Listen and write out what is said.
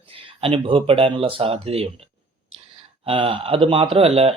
അനുഭവപ്പെടാനുള്ള സാധ്യതയുണ്ട്. അത് മാത്രമല്ല,